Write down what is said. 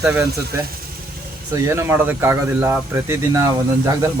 ಅನಿಸುತ್ತೆ. ಸೊ ಏನು ಮಾಡೋದಕ್ಕಾಗೋದಿಲ್ಲ, ಪ್ರತಿದಿನ ಒಂದೊಂದು ಜಾಗದಲ್ಲಿ.